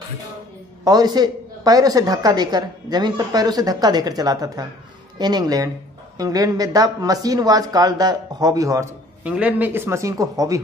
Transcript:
और इसे पैरों से धक्का देकर, ज़मीन पर पैरों से धक्का देकर चलाता था। इन इंग्लैंड, इंग्लैंड में the machine was called the hobby horse. England में इस मशीन को हॉबी।